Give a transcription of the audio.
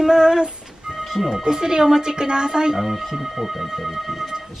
ます。昨日手すりお持ちください。昼交代行った時。